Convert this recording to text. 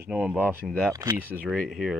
There's no embossing. That piece is right here.